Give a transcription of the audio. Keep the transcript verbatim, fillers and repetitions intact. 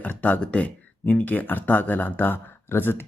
ಅರ್ಥ ಆಗುತ್ತೆ, ನಿನಗೆ ಅರ್ಥ ಆಗಲ್ಲ ಅಂತ ರಜತ್.